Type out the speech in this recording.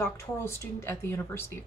Doctoral student at the University of